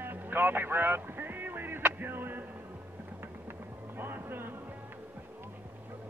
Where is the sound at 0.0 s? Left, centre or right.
Right.